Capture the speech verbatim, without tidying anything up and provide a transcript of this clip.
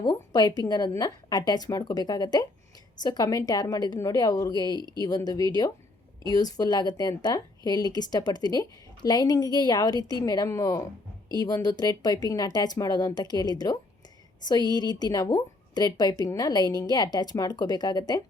Piping ಅನ್ನೋದನ್ನ attach ಮಾಡ್ಕೋಬೇಕಾಗತ್ತೆ. So comment ಯಾರು ಮಾಡಿದ್ರು ನೋಡಿ, ಅವ್ರಿಗೆ ಈ ಒಂದು ವಿಡಿಯೋ ಯೂಸ್ಫುಲ್ ಆಗುತ್ತೆ ಅಂತ ಹೇಳಲಿಕ್ಕೆ ಇಷ್ಟಪಡ್ತೀನಿ. ಲೈನಿಂಗಿಗೆ ಯಾವ ರೀತಿ ಮೇಡಮ್ ಈ ಒಂದು ಥ್ರೆಡ್ ಪೈಪಿಂಗ್ನ ಅಟ್ಯಾಚ್ ಮಾಡೋದು ಅಂತ ಕೇಳಿದರು. ಸೊ ಈ ರೀತಿ ನಾವು ಥ್ರೆಡ್ ಪೈಪಿಂಗ್ನ ಲೈನಿಂಗ್ಗೆ ಅಟ್ಯಾಚ್ ಮಾಡ್ಕೋಬೇಕಾಗತ್ತೆ.